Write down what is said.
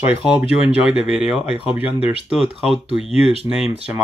So I hope you enjoyed the video. I hope you understood how to use named.